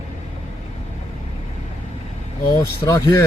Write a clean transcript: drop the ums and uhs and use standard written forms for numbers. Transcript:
O, strach je.